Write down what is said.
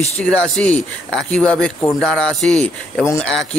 বৃশ্চিক রাশি, একইভাবে কন্যা রাশি এবং একই।